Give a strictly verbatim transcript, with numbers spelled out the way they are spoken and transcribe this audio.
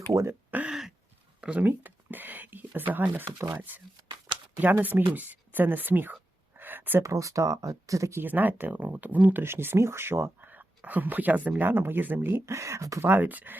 Ходить. Розумієте? І загальна ситуація. Я не сміюсь, це не сміх. Це просто е, це такий, знаєте, от внутрішній сміх, що моя земля, на моїй землі вбивають.